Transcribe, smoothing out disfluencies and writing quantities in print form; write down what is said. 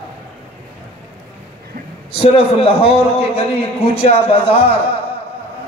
सिर्फ लाहौर के गली कूचा बाजार।